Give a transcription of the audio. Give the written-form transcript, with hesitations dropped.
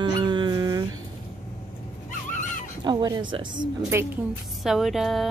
Oh, what is this? Baking soda.